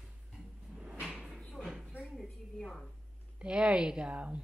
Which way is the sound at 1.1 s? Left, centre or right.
Centre.